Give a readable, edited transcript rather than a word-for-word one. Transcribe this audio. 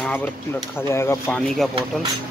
यहाँ पर रखा जाएगा पानी का बोतल।